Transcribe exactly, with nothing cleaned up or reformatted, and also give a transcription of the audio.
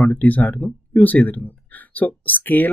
Quantities ആയിരുന്നു use ചെയ്തിരുന്നത്. So scale.